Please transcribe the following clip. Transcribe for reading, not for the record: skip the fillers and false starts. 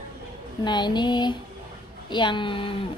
Nah, ini yang